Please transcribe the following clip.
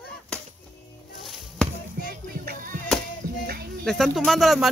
Le están tumbando las manitas.